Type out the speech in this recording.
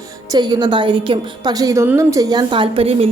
ചെയ്യുന്നതായിരിക്കും. പക്ഷേ ഇതൊന്നും ചെയ്യാൻ താല്പര്യമില്ല.